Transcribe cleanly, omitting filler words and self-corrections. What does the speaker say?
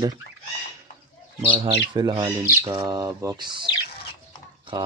बहरहाल फ़िलहाल इनका बॉक्स।